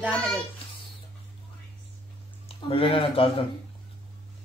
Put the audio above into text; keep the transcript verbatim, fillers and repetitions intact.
Devam edelim. Megalo'na kazdım.